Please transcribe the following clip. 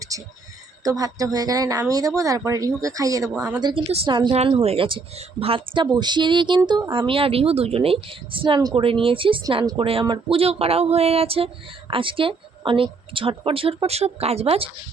তো ভাতটা হয়ে গেলে নামিয়ে দেবো, তারপরে রিহুকে খাইয়ে দেবো। আমাদের কিন্তু স্নান ধান হয়ে গেছে। ভাতটা বসিয়ে দিয়ে কিন্তু আমি আর রিহু দুজনেই স্নান করে নিয়েছি। স্নান করে আমার পুজো করাও হয়ে গেছে। আজকে অনেক ঝটপট ঝটপট সব কাজবাজ।